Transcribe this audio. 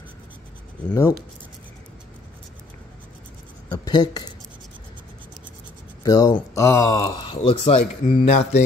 Nope. A pick. Bill. Oh, looks like nothing.